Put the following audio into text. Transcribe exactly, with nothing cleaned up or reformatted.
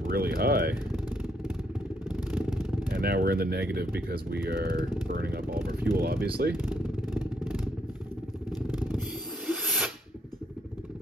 Really high. And now we're in the negative because we are burning up all of our fuel, obviously.